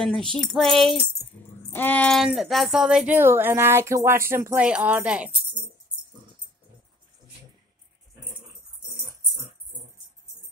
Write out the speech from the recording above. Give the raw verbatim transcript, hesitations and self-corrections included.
And then she plays, and that's all they do. And I could watch them play all day.